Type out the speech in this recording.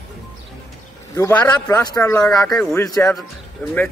दोबारा प्लास्टर लगा के व्हील चेयर में।